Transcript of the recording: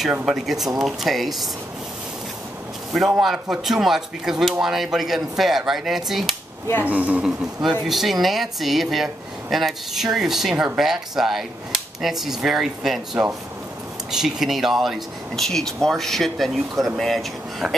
Sure everybody gets a little taste. We don't want to put too much because we don't want anybody getting fat, right, Nancy? Yes. Well, if you've seen Nancy, and I'm sure you've seen her backside, Nancy's very thin, so she can eat all of these. And she eats more shit than you could imagine.